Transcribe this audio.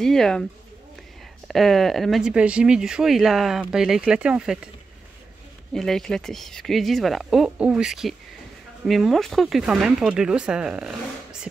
Elle m'a dit, bah, j'ai mis du chaud, bah, il a éclaté en fait. Il a éclaté. Parce qu'ils disent, voilà, eau ou whisky. Mais moi, je trouve que quand même, pour de l'eau, ça, c'est.